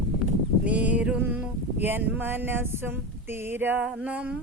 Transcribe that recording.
നീറുന്നു N മനസ്സും തീരാ.